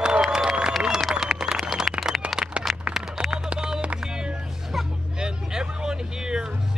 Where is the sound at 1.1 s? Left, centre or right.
Centre.